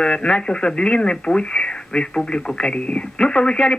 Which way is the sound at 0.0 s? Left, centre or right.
Centre.